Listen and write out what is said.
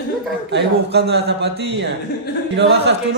Ahí buscando la zapatilla. Y no bajas tú.